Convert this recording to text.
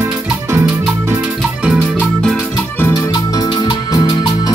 (no speech)